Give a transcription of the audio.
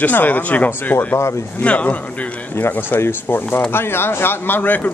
Just say that you're going to support Bobby. No, I'm not going to do that. You're not going to say you're supporting Bobby? My record.